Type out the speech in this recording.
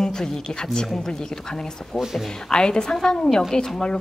분리기, 같이 공 굴리기도 가능했었고, 근데 아이들 상상력이 정말로.